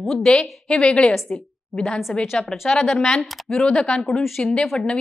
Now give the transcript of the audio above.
मुद्दे हे वेगळे असतील. विधानसभेच्या प्रचारादरम्यान विरोधकांकडून शिंदे फडणवीस.